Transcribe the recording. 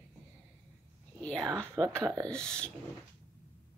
Yeah, because.